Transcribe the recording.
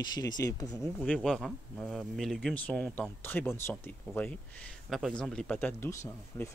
Ici, vous pouvez voir, hein, mes légumes sont en très bonne santé. Vous voyez, là par exemple les patates douces, hein, les